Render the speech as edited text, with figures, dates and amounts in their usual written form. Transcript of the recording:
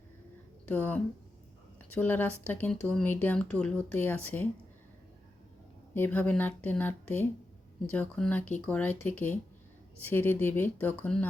তো চুলার আঁচটা কিন্তু মিডিয়াম টু লোতে আছে। এভাবে নাড়তে নাড়তে যখন নাকি কড়াই থেকে ছেড়ে দেবে তখন।